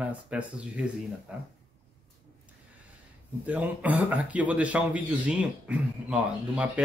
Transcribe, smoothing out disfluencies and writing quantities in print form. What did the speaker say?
Nas peças de resina, tá? Então, aqui eu vou deixar um videozinho, ó, de uma peça.